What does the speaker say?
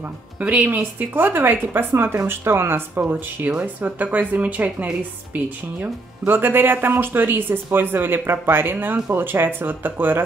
Время истекло, давайте посмотрим, что у нас получилось. Вот такой замечательный рис с печенью. Благодаря тому, что рис использовали пропаренный, он получается вот такой.